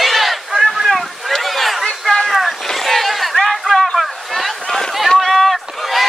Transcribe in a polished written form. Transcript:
Criminals! Dictators! Land grabbers! US!